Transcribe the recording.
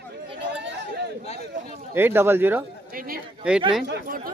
80089.